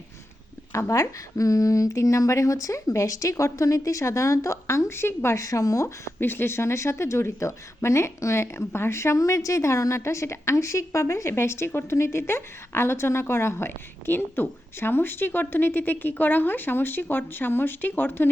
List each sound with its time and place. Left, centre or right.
0.7 s speech: left
5.4 s speech: left
6.1 s speech: left
9.1 s a woman's voice: left